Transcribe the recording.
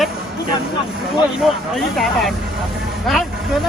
ผู้พันม่วง ม่วงม่วง123 บาท นะเชิญ